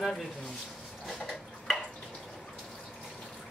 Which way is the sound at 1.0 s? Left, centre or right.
Centre.